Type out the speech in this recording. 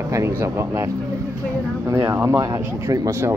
Pennies I've got left. And yeah, I might actually treat myself.